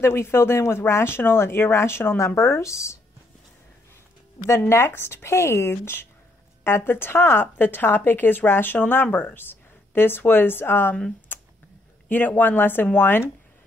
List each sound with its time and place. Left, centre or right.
0.0 s speech: left
4.6 s speech: left
11.3 s computer keyboard: left
12.1 s speech: left